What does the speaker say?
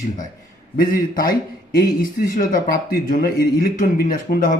হয় বেশি। তাই এই স্থিতিশীলতা প্রাপ্তির জন্য এর ইলেকট্রন বিন্যাস কোনটা হবে?